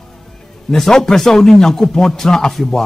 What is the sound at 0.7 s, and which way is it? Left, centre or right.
Speech, centre.